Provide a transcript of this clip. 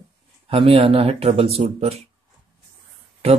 हमें आना है ट्रबल शूट पर।